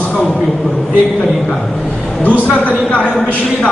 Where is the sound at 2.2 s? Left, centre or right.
Left.